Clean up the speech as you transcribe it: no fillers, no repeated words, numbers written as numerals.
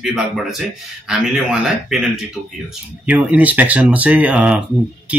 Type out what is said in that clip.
विभागबाट चाहिँ हामीले उहाँलाई पेनल्टी तोकिएको छौँ। यो इन्सपेक्सनमा चाहिँ के?